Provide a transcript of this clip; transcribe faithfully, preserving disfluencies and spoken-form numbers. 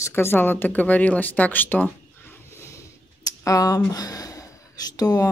Сказала, договорилась так, что, эм, что.